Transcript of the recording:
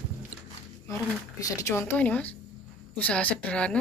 Warung bisa dicontoh ini, Mas. Usaha sederhana.